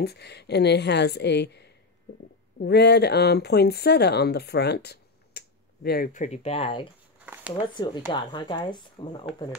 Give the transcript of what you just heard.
And it has a red poinsettia on the front. Very pretty bag. So let's see what we got, huh, guys? I'm going to open it.